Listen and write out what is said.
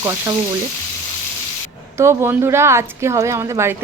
কষাবো বলে। তো বন্ধুরা, আজকে হবে আমাদের বাড়িতে।